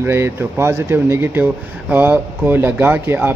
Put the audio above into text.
रहे हैं। तो पॉजिटिव नेगेटिव को लगा के आप।